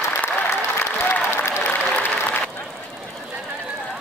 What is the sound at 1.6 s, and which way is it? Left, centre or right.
Applause, left.